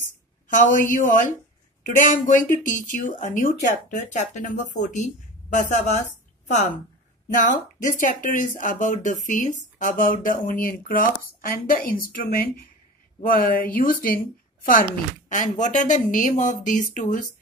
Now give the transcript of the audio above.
How are you all? Today I am going to teach you a new chapter, chapter number 14, Basava's Farm. Now, this chapter is about the fields, about the onion crops and the instrument were used in farming and what are the name of these tools.